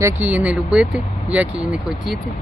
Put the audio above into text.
Як її не любити, як її не хотіти.